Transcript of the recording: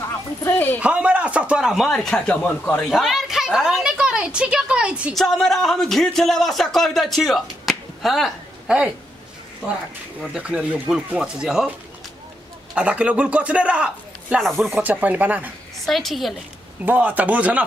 हमरा से तोरा मार खाय के मन करैया। मार खाय के मन नहीं करै, ठीके कहै छी। चमड़ा हम घीच लेबा से कहि दै छियो। हां हे तोरा देखने रहियो गुलकोच जे हो, आधा किलो गुलकोच नहीं रहा, ला ना गुलकोच पानि बना ना। सठि गेलै। बात बुझ ना।